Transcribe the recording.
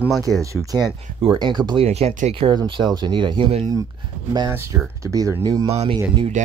Monkeys who are incomplete and can't take care of themselves and need a human master to be their new mommy and new daddy.